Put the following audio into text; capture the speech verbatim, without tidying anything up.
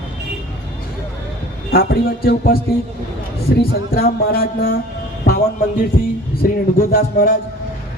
આપણી વચ્ચે ઉપસ્થિત શ્રી સંતરામ મહારાજના પાવન મંદિરથી શ્રી નિર્ગુણદાસ મહારાજ.